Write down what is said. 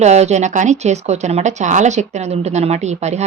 రోజైనా కానీ చేసుకోవచ్చు అనమాట. చాలా శక్తి అనేది ఉంటుందన్నమాట ఈ పరిహారం.